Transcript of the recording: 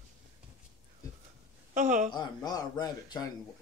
Uh-huh. I'm not a rabbit trying to.